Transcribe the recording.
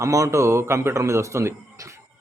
Amount computer మీద వస్తుంది.